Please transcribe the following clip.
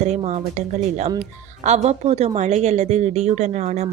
மாவட்டங்களிலும் அவ்வப்போது மழை அல்லது இடியுடனான.